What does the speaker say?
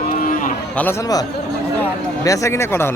ভালো আছেন বা? বেচা কিনা কটা হলো?